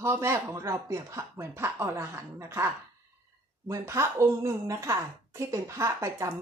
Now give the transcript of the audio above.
พ่อแม่ของเราเปรียบเหมือนพระอรหันต์นะคะ เหมือนพระองค์หนึ่งนะคะ ที่เป็นพระประจำ